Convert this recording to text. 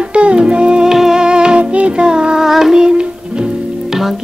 බෑ එදා මෙන්.